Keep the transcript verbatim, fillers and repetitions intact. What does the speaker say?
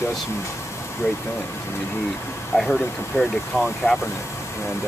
Does some great things. I mean, he, I heard him compared to Colin Kaepernick, and.